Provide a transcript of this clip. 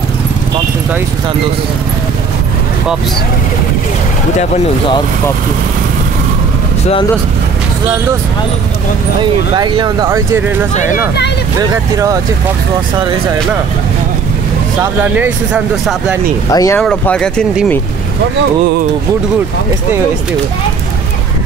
Cups हुन्छ है सुशान्त दोस्त, कप्स उता पनि हुन्छ अर्को कप। सुशान्त दोस्त, सुशान्त दोस्त, अनि बाइक ल्याउँदा अहिले चाहिँ रहेनछ होइन, बेलुकातिर चाहिँ कप्स बस्छ रहेछ होइन। सावधानी है सुशान्त दोस्त, सावधानी। यहाँबाट फर्काएको थियो नि तिमी। हो, गुड गुड, यस्तै हो यस्तै हो।